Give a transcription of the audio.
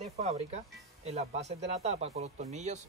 De fábrica en las bases de la tapa con los tornillos.